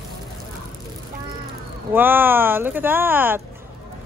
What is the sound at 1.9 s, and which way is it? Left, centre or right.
Speech, centre.